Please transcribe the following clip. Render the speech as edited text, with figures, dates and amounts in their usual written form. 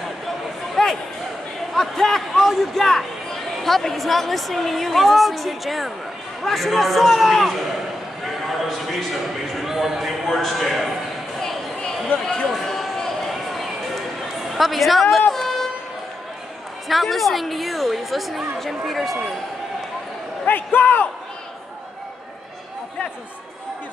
Hey, attack all you got. Papa, he's not listening to you. He's listening to Jim. Russian Soto! Leonardo Zaviza, please report to the award stand. You're gonna kill him. Papa, he's not listening to you. He's listening to Jim Peterson. Hey, go!